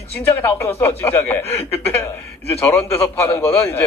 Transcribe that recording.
진작에 다 없어졌어, 진작에. 근데 이제 저런 데서 파는 거는 이제.